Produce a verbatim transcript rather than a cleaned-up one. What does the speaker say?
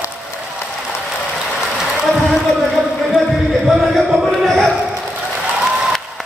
ประธานหมดนะครับในเพื่อชีวิตเกียรตินะครับผมนะครับ.